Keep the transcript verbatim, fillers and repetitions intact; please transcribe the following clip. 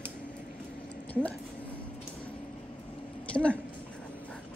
Come on. Come on.